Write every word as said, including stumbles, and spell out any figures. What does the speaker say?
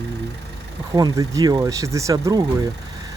Honda Dio шістдесят два.